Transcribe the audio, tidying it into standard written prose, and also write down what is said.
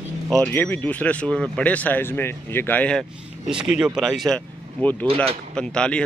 और ये भी दूसरे सूए में बड़े साइज़ में ये गाय है। इसकी जो प्राइस है वो 2,45।